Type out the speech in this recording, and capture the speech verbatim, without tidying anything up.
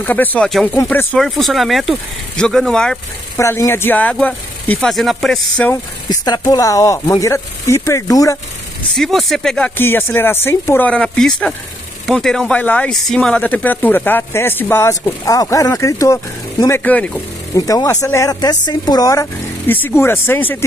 Cabeçote, é um compressor em funcionamento, jogando ar para a linha de água e fazendo a pressão extrapolar, ó. Mangueira hiper dura. Se você pegar aqui e acelerar cem por hora na pista, ponteirão vai lá em cima lá da temperatura, tá? Teste básico. Ah, o cara não acreditou no mecânico. Então acelera até cem por hora e segura cem, cento e